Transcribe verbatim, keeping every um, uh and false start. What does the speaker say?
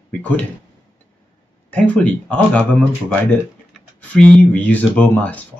We couldn't. Thankfully, our government provided free reusable masks for